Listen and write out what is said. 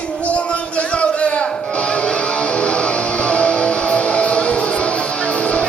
Warmongers out there?